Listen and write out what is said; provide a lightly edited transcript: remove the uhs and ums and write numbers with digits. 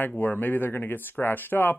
where maybe they're going to get scratched up.